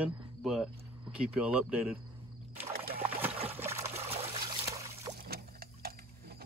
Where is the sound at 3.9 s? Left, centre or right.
Centre.